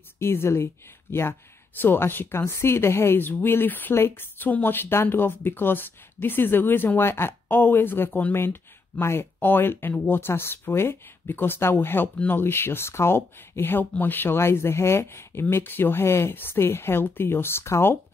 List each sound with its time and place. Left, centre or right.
0.2 s speech: left